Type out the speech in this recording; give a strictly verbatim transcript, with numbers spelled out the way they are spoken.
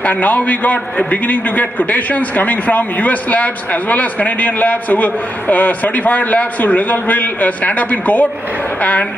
And now we got beginning to get quotations coming from U S labs as well as Canadian labs, who will, uh, certified labs whose result will uh, stand up in court. And